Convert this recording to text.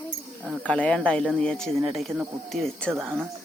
കളയണ്ടായില്ലെന്ന് വിചാരിച്ച് ഇതിനിടയ്ക്കൊന്ന് കുത്തി വെച്ചതാണ്.